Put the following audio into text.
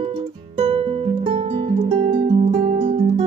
(no speech)